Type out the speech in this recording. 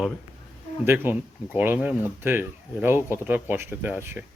হবে। দেখুন গরমের মধ্যে এরাও কতটা কষ্টেতে আছে।